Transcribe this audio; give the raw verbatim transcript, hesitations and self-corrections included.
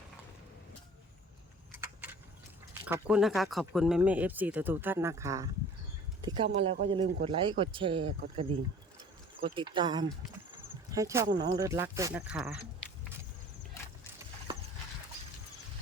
ขอบคุณนะคะ ขอบคุณแม่แม่ FC ทุกท่านนะคะ ที่เข้ามาแล้วก็อย่าลืมกดไลค์กดแชร์ กดกระดิ่ง กดติดตาม ให้ช่องน้องเลิศรักด้วยนะคะ